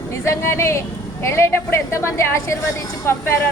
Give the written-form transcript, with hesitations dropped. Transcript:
నిజంగానే వెళ్ళేటప్పుడు ఎంతమంది ఆశీర్వదించి పంపారు.